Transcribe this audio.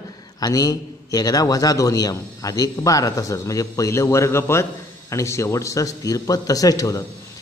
आणि एकदा वजा 2m अधिक 12 तसंच, म्हणजे पहिलं वर्गपद आणि शेवटचं स्थिरपद तसंच ठेवलं.